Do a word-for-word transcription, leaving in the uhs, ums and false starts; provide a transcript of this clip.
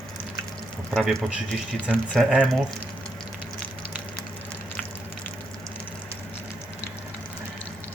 Prawie po trzydzieści centymetrów.